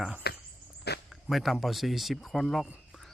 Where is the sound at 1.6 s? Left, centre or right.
Centre.